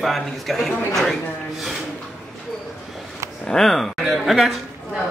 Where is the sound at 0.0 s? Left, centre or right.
Centre.